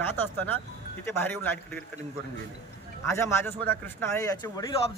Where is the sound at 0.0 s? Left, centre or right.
Centre.